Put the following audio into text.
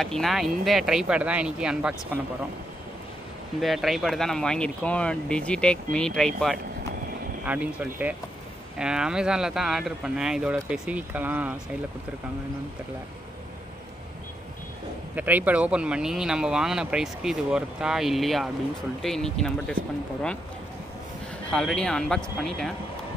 பார்த்தீங்கன்னா இந்த ட்ரைபேட் தான் இன்றைக்கி அன்பாக்ஸ் பண்ண போகிறோம். இந்த ட்ரைபேடு தான் நம்ம வாங்கியிருக்கோம், Digitech mini tripod அப்படின்னு சொல்லிட்டு. அமேசானில் தான் ஆர்டர் பண்ணேன். இதோட ஸ்பெசிஃபிக்கெல்லாம் சைடில் கொடுத்துருக்காங்க, என்னென்னு தெரில. இந்த ட்ரைபேட் ஓப்பன் பண்ணி நம்ம வாங்கின ப்ரைஸ்க்கு இது ஒர்த்தா இல்லையா அப்படின்னு சொல்லிட்டு இன்றைக்கி நம்ம டெஸ்ட் பண்ண போகிறோம். ஆல்ரெடி நான் அன்பாக்ஸ் பண்ணிட்டேன்.